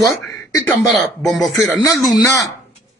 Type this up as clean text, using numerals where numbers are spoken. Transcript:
I tan bara bɔnbɔ fe ra, na lu na.